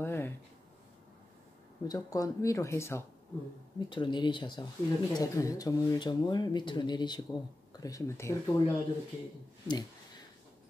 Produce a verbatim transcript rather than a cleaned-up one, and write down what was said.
무조건 위로 해서 음. 밑으로 내리셔서 이렇게 밑에 응, 조물조물 밑으로 음. 내리시고 그러시면 돼요. 이렇게 올라가지고 이렇게. 네.